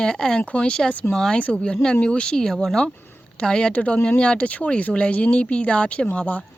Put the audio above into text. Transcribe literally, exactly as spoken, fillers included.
Unconscious mind ဆိုပြီးတော့နှစ်မျိုးရှိရပေါ့နော်ဒါတွေကတော်တော်များများတချို့တွေဆိုလဲရင်းနှီးပြီးသားဖြစ်မှာပါ။